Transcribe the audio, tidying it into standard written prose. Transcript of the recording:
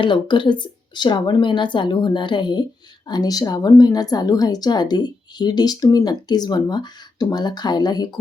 लवकरच श्रावण महिना चालू होणार आहे आणि श्रावण महिना चालू व्हायच्या आधी ही डिश तुम्ही नक्कीच बनवा. तुम्हाला खायलाही खूप.